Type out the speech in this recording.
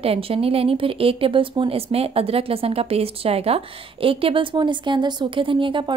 Tension नहीं लेनी। फिर 1 टेबलस्पून इसमें अदरक लहसुन का पेस्ट जाएगा, 1 टेबलस्पून इसके अंदर सूखे धनिया का पाउडर।